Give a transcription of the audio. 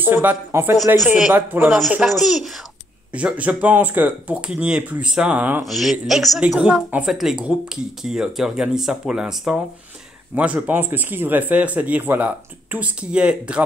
Se battent. En fait, là, ils se battent pour la même chose. Partie. Je pense que pour qu'il n'y ait plus ça, hein, les groupes, en fait, les groupes qui organisent ça pour l'instant, moi, je pense que ce qu'ils devraient faire, c'est dire, voilà, tout ce qui est drapeau.